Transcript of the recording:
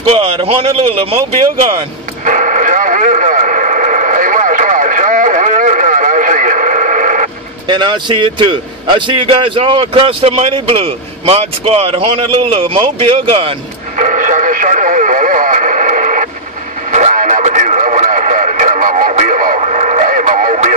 Squad, Honolulu, Mobile gone. Job well done. Hey, my squad, job well done. I see you. And I see you too. I see you guys all across the mighty blue. Mod Squad, Honolulu, Mobile gone. Shaka, shaka, wave, aloha. Fine, I went outside to turn my mobile off. I had my mobile.